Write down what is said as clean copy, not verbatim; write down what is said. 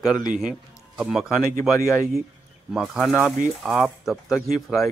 कर ली हैं। अब मखाने की बारी आएगी। मखाना भी आप तब तक ही फ्राई।